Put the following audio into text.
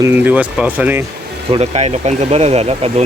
2 दिवस पावसाने थोडं काय लोकांचं बरं झालं का. दोन.